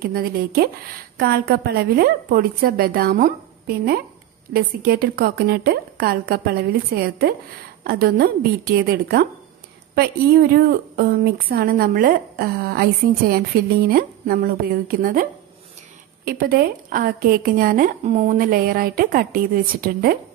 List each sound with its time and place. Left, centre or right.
0.0 s a woman's voice: right
16.3 s a woman's voice: right